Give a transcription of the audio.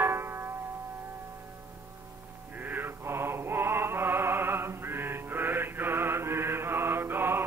If a woman be taken in adultery.